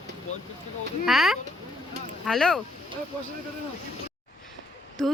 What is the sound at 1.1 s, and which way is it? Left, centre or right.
Speech, centre.